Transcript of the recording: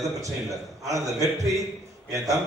எந்த பிரச்சனையும் இல்லை. ஆனால் அந்த வெற்றி என் தம்பி.